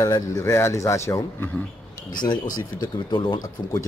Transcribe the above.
réalisation. Gis nañ aussi fi dëkk bi toll woon ak fu mu ko.